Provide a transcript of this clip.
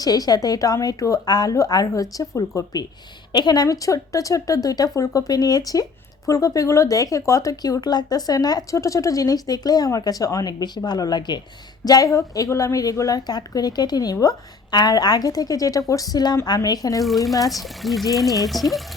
সেই সাথে টমেটো, আলু আর হচ্ছে ফুলকপি। এখানে আমি ছোট্ট ছোট্ট দুইটা ফুলকপি নিয়েছি। ফুলকপিগুলো দেখে কত কিউট লাগতেছে না? ছোট ছোট জিনিস দেখলেই আমার কাছে অনেক বেশি ভালো লাগে। যাই হোক, এগুলো আমি রেগুলার কাট করে কেটে নিব। আর আগে থেকে যেটা করছিলাম, আমি এখানে রুই মাছ ভিজিয়ে নিয়েছি।